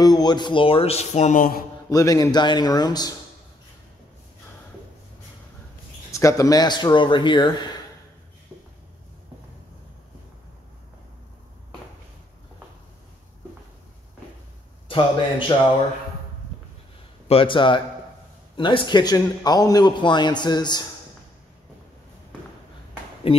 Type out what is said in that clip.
Wood floors, formal living and dining rooms. It's got the master over here. Tub and shower. But nice kitchen, all new appliances. And you